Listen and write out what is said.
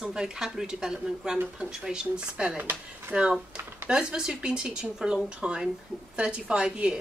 On vocabulary development, grammar, punctuation and spelling. Now, those of us who've been teaching for a long time, 35 years,